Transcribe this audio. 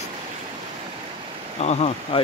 აჰა, აი.